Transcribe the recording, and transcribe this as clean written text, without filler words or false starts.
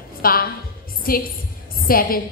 5, 6, 7.